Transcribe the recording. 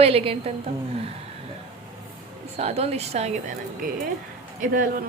Elegant ಅಂತ. So ಅದೊಂದು ಇಷ್ಟ ಆಗಿದೆ ನನಗೆ. ಇದೆ ಅಲ್ವಾ?